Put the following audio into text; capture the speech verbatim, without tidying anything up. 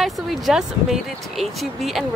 So we just made it to H E B and